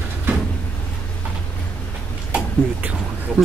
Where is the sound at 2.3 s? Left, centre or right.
Centre.